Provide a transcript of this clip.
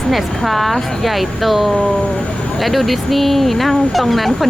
Business Class ใหญ่โต และดูดิสนีย์นั่งตรงนั้นคน